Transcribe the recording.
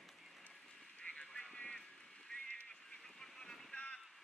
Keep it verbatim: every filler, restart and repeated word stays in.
Venga, Peine, Peine, pasecito corto a la mitad.